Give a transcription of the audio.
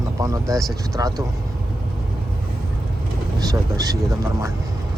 Напевно, 10 втратив. Все, далі їдемо нормально.